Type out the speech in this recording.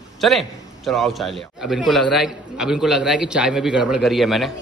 चलें, चलो आओ चाय ले आओ। अब इनको लग रहा है कि चाय में भी गड़बड़ करी है मैंने।